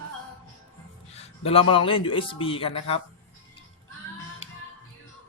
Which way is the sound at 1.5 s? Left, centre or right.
Centre.